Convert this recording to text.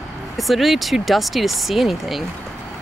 It's literally too dusty to see anything.